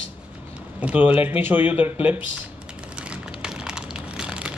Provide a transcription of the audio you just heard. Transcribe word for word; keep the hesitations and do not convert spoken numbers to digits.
So let me show you the clips.